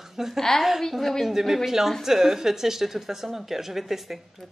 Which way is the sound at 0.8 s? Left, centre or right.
Centre.